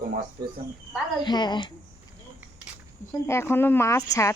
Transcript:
মাছ পেয়েছেন? হ্যাঁ, এখনো মাছ ছাড়।